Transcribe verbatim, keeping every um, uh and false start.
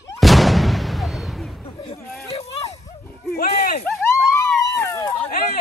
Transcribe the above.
Wait! Hey!